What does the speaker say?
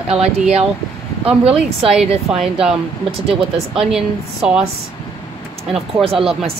LIDL. I'm really excited to find what to do with this onion sauce. And of course, I love my